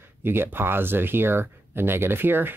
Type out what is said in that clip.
You get positive here and negative here.